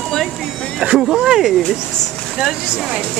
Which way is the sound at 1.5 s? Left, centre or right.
Centre.